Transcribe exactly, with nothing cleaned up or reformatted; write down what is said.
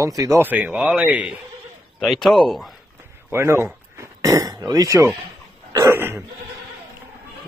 once y doce, vale. ¿Estáis todo? Bueno, lo dicho.